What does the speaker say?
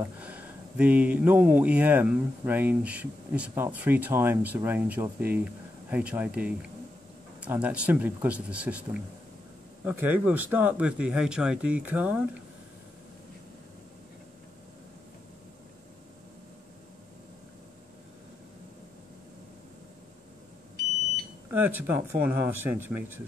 The normal EM range is about 3 times the range of the HID, and that's simply because of the system. Okay, we'll start with the HID card. That's about 4.5 centimeters.